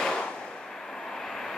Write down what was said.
(no speech)